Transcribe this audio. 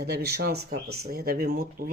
Ya da bir şans kapısı ya da bir mutluluk.